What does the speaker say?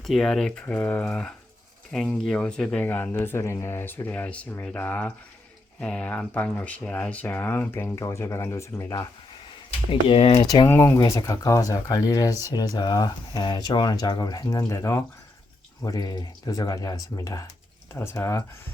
DRF 변기 오수배관 누수로 인해 수리하였습니다. 안방 욕실 아래층 변기 오수배관 누수입니다. 이게 정공구에서 가까워서 관리실에서 쪼는 작업을 했는데도 물이 누수가 되었습니다. 따라서